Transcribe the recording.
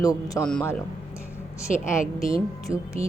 লোভ জন্মালো। সে একদিন চুপি।